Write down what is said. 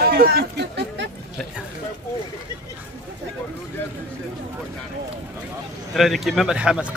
الدراري كيما ملحمة.